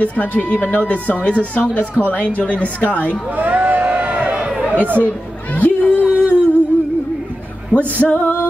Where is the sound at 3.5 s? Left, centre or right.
Right.